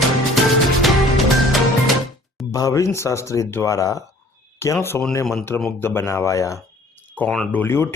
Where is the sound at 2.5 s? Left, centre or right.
Left.